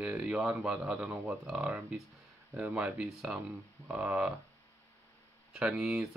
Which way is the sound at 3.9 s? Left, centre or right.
Centre.